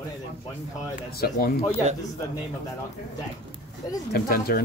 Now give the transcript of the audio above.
Set one. Oh yeah, this is the name of that deck. 10 10 turn.